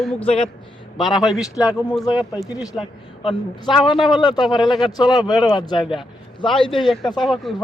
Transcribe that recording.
অমুক জায়গাত ভাড়া হয় 20 লাখ, অমুক জায়গাত পাই 30 লাখ। চাফা না বললে তো আমার এলাকার চলা বেড়াবার যায় না। যাই দেখি একটা চাফা।